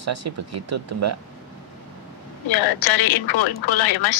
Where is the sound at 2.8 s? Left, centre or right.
Left.